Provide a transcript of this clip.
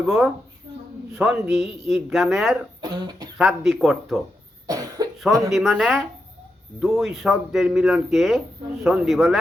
সন্ধি ঈদগামের শাব্দিক অর্থ। সন্ধি মানে দুই শব্দের মিলনকে সন্ধি বলে।